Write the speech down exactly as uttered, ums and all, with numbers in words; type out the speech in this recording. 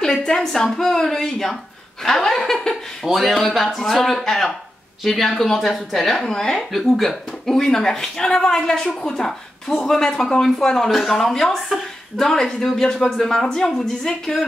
Les thèmes, c'est un peu le hygge. Hein. Ah ouais? On est reparti voilà. Sur le... Alors, j'ai lu un commentaire tout à l'heure. Ouais. Le hygge. Oui, non mais rien à voir avec la choucroute. Hein. Pour remettre encore une fois dans le dans l'ambiance, dans la vidéo Birchbox de mardi, on vous disait que